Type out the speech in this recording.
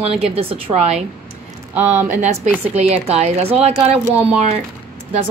Want to give this a try. And that's basically it, guys. That's all I got at Walmart. That's